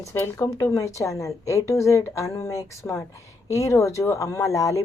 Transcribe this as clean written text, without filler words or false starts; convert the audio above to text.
Welcome to my channel A to Z Anu make smart. ఈరోజు అమ్మ.